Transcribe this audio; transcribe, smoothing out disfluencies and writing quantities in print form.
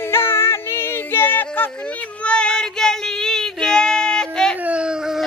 नानी गे कखनी मर गेली गे।